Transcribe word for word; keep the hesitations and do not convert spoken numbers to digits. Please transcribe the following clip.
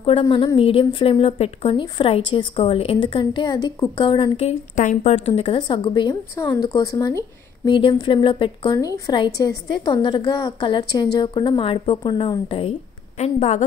కూడా మనం మీడియం ఫ్లేమ్లో పెట్టుకొని ఫ్రై చేసుకోవాలి, ఎందుకంటే అది కుక్ అవ్వడానికి టైం పడుతుంది కదా సగ్గుబియ్యం. సో అందుకోసమని మీడియం ఫ్లేమ్లో పెట్టుకొని ఫ్రై చేస్తే తొందరగా కలర్ చేంజ్ అవ్వకుండా మాడిపోకుండా ఉంటాయి అండ్ బాగా.